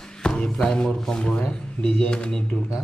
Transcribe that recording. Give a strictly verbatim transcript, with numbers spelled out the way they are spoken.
ये fly more combo है D J I mini to का।